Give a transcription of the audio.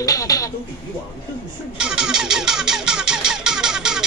都比以往更顺畅灵活。